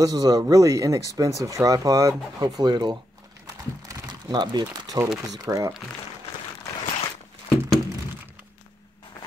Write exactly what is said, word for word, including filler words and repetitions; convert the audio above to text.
This was a really inexpensive tripod. Hopefully it'll not be a total piece of crap.